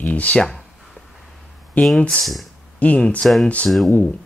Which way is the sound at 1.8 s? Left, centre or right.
Left.